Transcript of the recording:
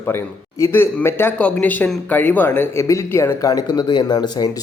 പറയുന്നു. ഇത് മെറ്റാകോഗ്നിഷൻ കഴിവാണ്, എബിലിറ്റിയാണ് കാണിക്കുന്നത് എന്നാണ് സയന്റിസ്റ്റ്.